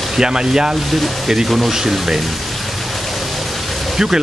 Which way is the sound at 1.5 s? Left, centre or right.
Centre.